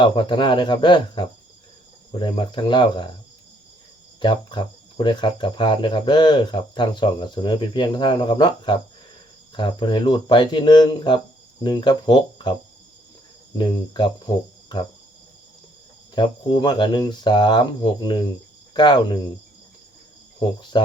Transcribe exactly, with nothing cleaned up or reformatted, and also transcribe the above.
าวพัฒนาเด้อครับเด้อครับ ผู้ใดมักทางเล่าวก็ จับครับผู้ใดขัดกับพานเด้อครับเด้อครับทางช่องก็เสนอเป็นเพียงแนวทางเนาะครับเนาะครับ ครับเพิ่นให้รูดไปที่หนึ่งครับหนึ่งกับหกครับ หนึ่งกับหกครับ จับคู่มากับหนึ่งสามหกหนึ่งเก้าหนึ่ง หกสาม